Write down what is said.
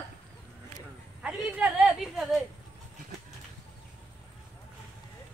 আরে বিবরা রে, বিবরা রে।